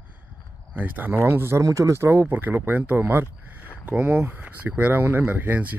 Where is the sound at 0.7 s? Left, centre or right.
Centre.